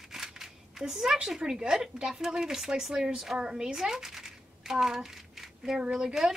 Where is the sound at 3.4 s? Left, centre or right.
Right.